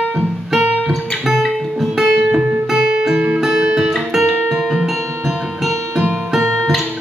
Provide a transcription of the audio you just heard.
(no speech)